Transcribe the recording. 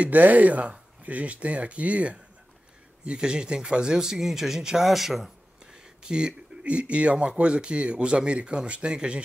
Ideia que a gente tem aqui e que a gente tem que fazer é o seguinte: a gente acha que, e é uma coisa que os americanos têm, que a gente